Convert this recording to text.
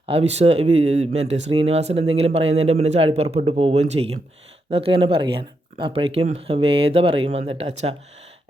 ആ മറ്റേ ശ്രീനിവാസൻ എന്തെങ്കിലും പറയുന്നതിന്റെ മുന്നേ ചാടി പുറപ്പെട്ട് പോവുകയും ചെയ്യും എന്നൊക്കെ ഇങ്ങനെ പറയാണ്. അപ്പോഴേക്കും വേദ പറയും വന്നിട്ട്, അച്ഛാ.